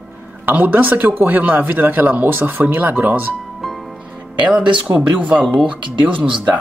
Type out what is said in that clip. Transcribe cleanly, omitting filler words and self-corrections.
A mudança que ocorreu na vida daquela moça foi milagrosa. Ela descobriu o valor que Deus nos dá.